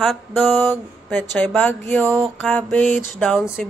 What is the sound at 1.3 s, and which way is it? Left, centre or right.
Speech, centre.